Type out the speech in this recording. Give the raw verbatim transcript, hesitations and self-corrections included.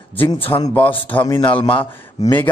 जिङछन बस टर्मिनलमा mega.